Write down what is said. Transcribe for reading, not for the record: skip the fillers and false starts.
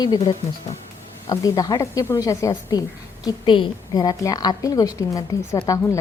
बिघडत नसतो. अगदी 10% पुरुष असे असतील की ते घरातल्या आतील गोष्टींमध्ये स्वतःहून.